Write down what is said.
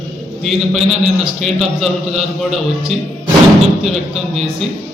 దీనిపైన నిన్న state observer గారు కూడా వచ్చి సంతృప్తి వ్యక్తం చేసి.